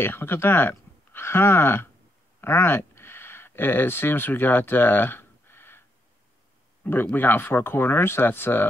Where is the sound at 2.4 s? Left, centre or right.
Left.